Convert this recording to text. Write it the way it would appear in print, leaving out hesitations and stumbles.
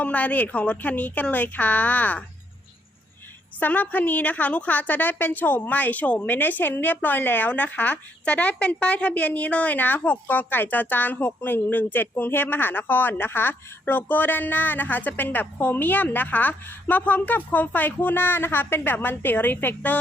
มรายละเอียดของรถคันนี้กันเลยค่ะ สำหรับคันนี้นะคะ ลูกค้าจะได้เป็นโฉมใหม่โฉมไม่ได้ change เรียบร้อยแล้วนะคะ จะได้เป็นป้ายทะเบียนนี้เลยนะ 6กไก่จอจาน 6117 กรุงเทพมหานครนะคะ โลโก้ด้านหน้านะคะ จะเป็นแบบโครเมียมนะคะ มาพร้อมกับโคมไฟคู่หน้านะคะ เป็นแบบ multi-reflector.